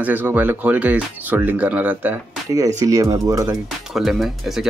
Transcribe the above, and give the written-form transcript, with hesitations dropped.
से इसको पहले खोल के सोल्डिंग करना रहता है, ठीक है। इसीलिए मैं बोल रहा था कि खोलने में ऐसे क्या।